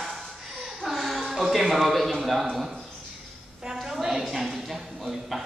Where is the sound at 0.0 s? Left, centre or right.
Centre.